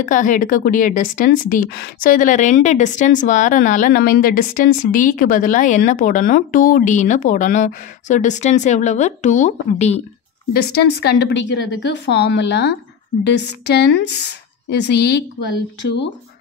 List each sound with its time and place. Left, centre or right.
0.0 s a woman's voice: left
10.5 s a woman's voice: left